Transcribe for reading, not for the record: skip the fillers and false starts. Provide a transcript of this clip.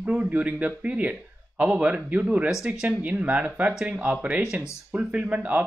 Improved during the period. However, due to restriction in manufacturing operations, fulfillment of